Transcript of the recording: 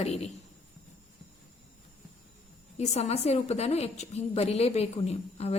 ಬರೀರಿ. ಈ ಸಮಸ್ಯೆ ರೂಪದನು ಹಿಂಗೆ ಬರೀಲೇಬೇಕು ನೀವು.